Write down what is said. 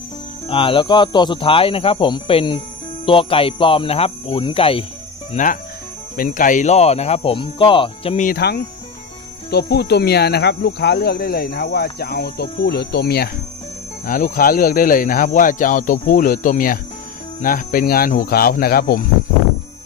แล้วก็ตัวสุดท้ายนะครับผมเป็นตัวไก่ปลอมนะครับหุ่นไก่นะเป็นไก่ล่อนะครับผมก็จะมีทั้ง ตัวผู้ตัวเมียนะครับ ลูกค้าเลือกได้เลยนะครับว่าจะเอาตัวผู้หรือตัวเมีย นะลูกค้าเลือกได้เลยนะครับ ว่าจะเอาตัวผู้หรือตัวเมีย นะเป็นงานหูขาวนะครับผม